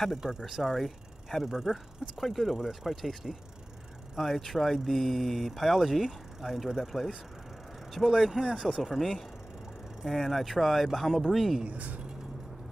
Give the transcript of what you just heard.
Habit Burger, sorry. Habit Burger. That's quite good over there. It's quite tasty. I tried the Pieology. I enjoyed that place. Chipotle, so-so for me. And I tried Bahama Breeze.